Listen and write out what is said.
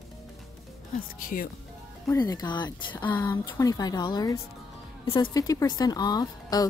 That's cute. What do they got? $25. It says 50% off. Oh,